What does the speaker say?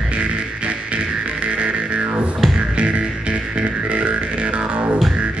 (no speech)